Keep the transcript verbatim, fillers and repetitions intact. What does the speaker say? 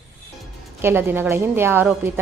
ಕೆಲ ದಿನಗಳ ಹಿಂದೆ ಆರೋಪಿ.